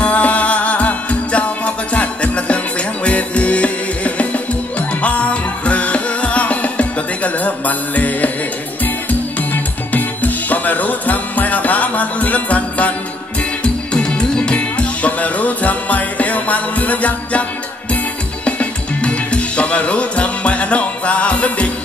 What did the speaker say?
เจ้าภาพก็ชัดเต็มละเครื่องเสียงเวที ห้องเครื่องดนตรีก็เริ่มบรรเลง ก็ไม่รู้ทำไมอาขามันเริ่มสั่นสั่น ก็ไม่รู้ทำไมเอวมันเริ่มยักยัก ก็ไม่รู้ทำไมน้องสาวเริ่มดิก